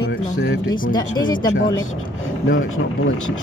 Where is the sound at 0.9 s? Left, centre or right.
Centre.